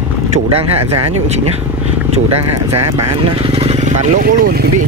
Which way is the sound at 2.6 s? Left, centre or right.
Right.